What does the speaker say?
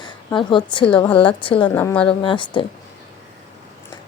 আর হচ্ছিল, ভাল লাগছিল না আমার রুমে আসতে।